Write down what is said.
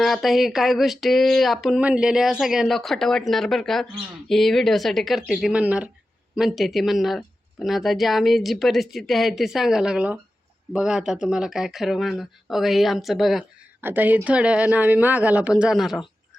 आता ही काय गोष्टी आपण म्हणलेल्या सगळ्यांना खोटं वाटणार बरं का. ही व्हिडिओसाठी करते ती म्हणणार, म्हणते ती म्हणणार, पण आता जे आम्ही जी परिस्थिती आहे ती सांगायला लागलो. बघा आता तुम्हाला काय खरं म्हणा. बघा हे आमचं बघा, आता हे थोड्या वेळानं आम्ही मागाला पण जाणार आहोत.